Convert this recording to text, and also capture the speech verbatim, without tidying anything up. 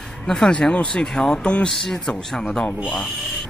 那奉贤路是一条东西走向的道路啊。